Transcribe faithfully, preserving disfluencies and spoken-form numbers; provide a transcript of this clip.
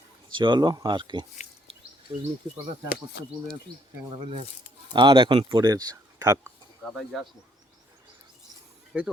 চলো আর কি। ওই নিচে কটা চার পাঁচটা পড়ে আছে, ট্যাংরা পেলে। আর এখন পরের থাক। কাদায় যাস না। এই তো।